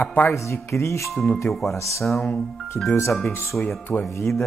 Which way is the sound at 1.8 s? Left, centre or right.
Left.